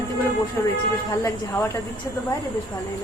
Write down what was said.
করে বসে রয়েছি, বেশ ভালো লাগছে, হাওয়াটা দিচ্ছে তো বাইরে, বেশ ভালোই।